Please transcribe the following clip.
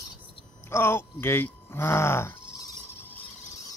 Oh, gate. Ah.